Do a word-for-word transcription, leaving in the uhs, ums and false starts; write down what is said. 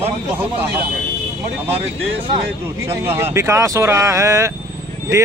मन बहुत आहत है हमारे देश में जो चल रहा है। विकास हो रहा है। देश।